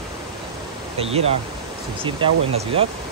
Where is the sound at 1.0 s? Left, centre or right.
Right.